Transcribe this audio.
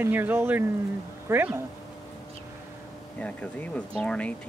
Years older than Grandma. Yeah, because he was born 18.